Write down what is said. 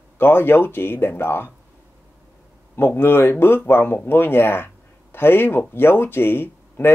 Có dấu chỉ đèn đỏ. Một người bước vào một ngôi nhà, thấy một dấu chỉ nên.